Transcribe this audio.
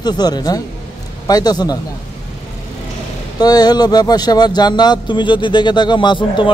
আরে না পাইতেছো না। তো এই হলো ব্যাপার সেবার জান্নাত। তুমি যদি দেখে থাকো মাসুম তোমার।